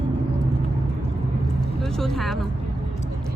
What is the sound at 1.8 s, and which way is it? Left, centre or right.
Vehicle, centre.